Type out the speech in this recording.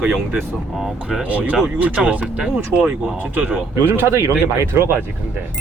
0 됐어. 아, 그래? 진짜? 이거 좋아. 측정했을 때? 좋아 이거. 진짜 좋아. 요즘 차들 이런 게 많이 들어가지 근데.